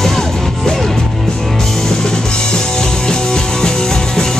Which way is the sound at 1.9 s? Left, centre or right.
Centre.